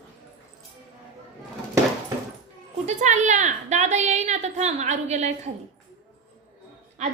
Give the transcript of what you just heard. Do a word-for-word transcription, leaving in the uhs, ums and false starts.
कुठे चालला दादा? येईन आता, थांब. आरू गेलाय खाली.